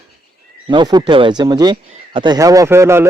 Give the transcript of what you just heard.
9 फूट ठेवायचं. म्हणजे आता ह्या वाफ्यावर लावलं.